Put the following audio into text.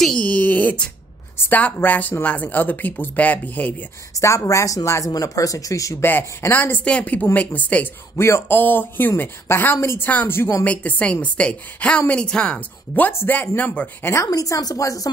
Shit. Stop rationalizing other people's bad behavior. Stop rationalizing when a person treats you bad. And I understand people make mistakes. We are all human. But how many times you gonna make the same mistake? How many times? What's that number? And how many times somebody